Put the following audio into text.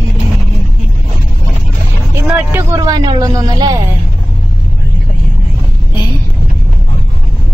ഇന്ന് ഒറ്റ കുർബാന ഉള്ളൂന്നല്ലേ?